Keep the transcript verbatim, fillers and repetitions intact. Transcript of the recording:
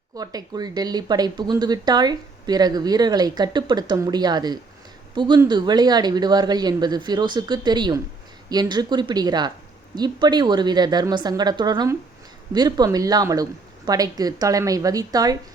கோட்டைக்குள் டெல்லிப் படை புகுந்துவிட்டால் பிறகு வீரர்களைக் கட்டுப்படுத்த முடியாது. புகுந்து விளையாடி விடுவார்கள் என்பது ஃபிரோஸுக்குத் தெரியும் என்று குறிப்பிடுகிறார். இப்படி ஒருவித தர்ம சங்கடத்துடனும் விருப்பமில்லாமலும் படைக்குத் தலைமை வகித்தால்.